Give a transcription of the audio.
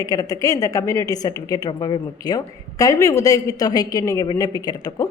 வைக்கிறதுக்கு இந்த community certificate ரொம்பவே முக்கியம். கல்வி உதவித்தொகைக்கு நீங்கள் விண்ணப்பிக்கிறதுக்கும்.